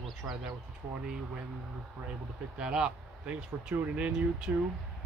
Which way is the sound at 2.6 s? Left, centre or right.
Centre.